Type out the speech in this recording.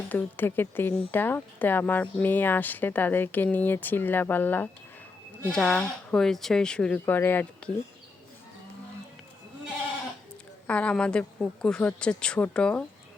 2 থেকে 3টা। তো আমার মেয়ে আসলে তাদেরকে নিয়ে চিল্লাপাল্লা যা হইচই শুরু করে আর কি। আর আমাদের পুকুর হচ্ছে ছোট।